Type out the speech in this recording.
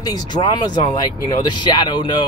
These dramas on, like, you know, the Shadow